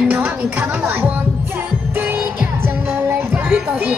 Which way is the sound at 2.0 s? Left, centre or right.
Right.